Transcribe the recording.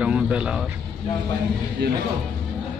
पहला और। ये लो।